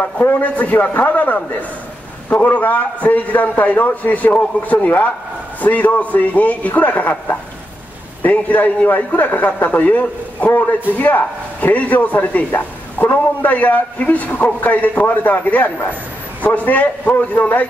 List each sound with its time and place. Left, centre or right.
0.3 s a man's voice: left
2.4 s a man's voice: left